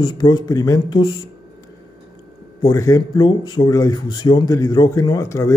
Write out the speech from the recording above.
Sus propios experimentos, por ejemplo, sobre la difusión del hidrógeno a través